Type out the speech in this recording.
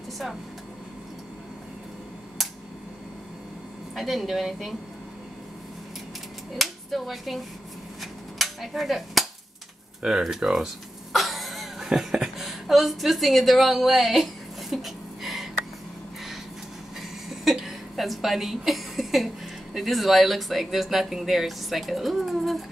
This off. I didn't do anything. Is it still working? I heard it. There it goes. I was twisting it the wrong way. That's funny. This is what it looks like. There's nothing there. It's just like a ooh.